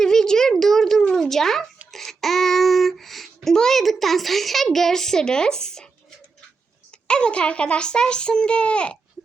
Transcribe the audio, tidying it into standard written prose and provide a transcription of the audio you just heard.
Videoyu durduracağım. Boyadıktan sonra görüşürüz. Evet arkadaşlar, şimdi.